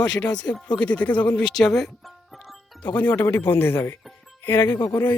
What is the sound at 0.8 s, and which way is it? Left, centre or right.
Speech, left.